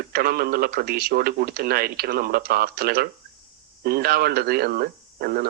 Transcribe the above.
കിട്ടണം എന്നുള്ള പ്രതീക്ഷയോട് കൂടി തന്നെ ആയിരിക്കണം നമ്മുടെ പ്രാർത്ഥനകൾ ഉണ്ടാവേണ്ടത് എന്ന്.